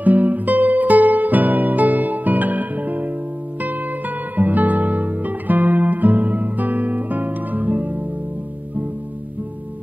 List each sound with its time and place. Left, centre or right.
0.0 s music: right
4.4 s music: right